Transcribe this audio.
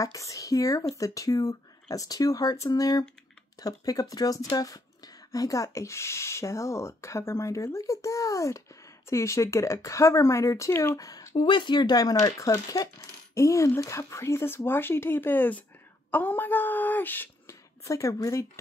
Axe here with the two, has two hearts in there to help pick up the drills and stuff. I got a shell coverminder. Look at that. So you should get a coverminder too with your Diamond Art Club kit. And look how pretty this washi tape is. Oh my gosh. It's like a really